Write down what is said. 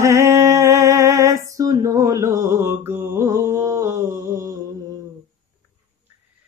है सुनो लोगो।